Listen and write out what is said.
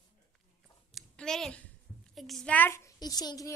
Verin. Ver. İlk seninkini.